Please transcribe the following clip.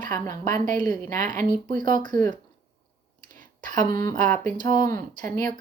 ถามหลังบ้านได้เลยนะ อันนี้ปุ้ยก็คือ ทำเป็นช่อง channel.